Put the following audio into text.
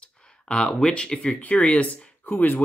Which, if you're curious who is